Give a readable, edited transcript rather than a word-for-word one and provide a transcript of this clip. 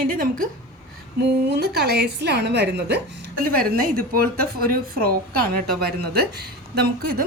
ഇതിന്റെ നമുക്ക് 3 കളേഴ്സിലാണ് വരുന്നത്. അതിൽ വരുന്ന ഇതുപോലത്തെ ഒരു ഫ്രോക്കാണ് കേട്ടോ വരുന്നത്. നമുക്ക് ഇത്.